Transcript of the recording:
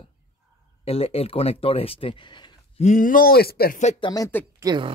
El conector este. No es perfectamente que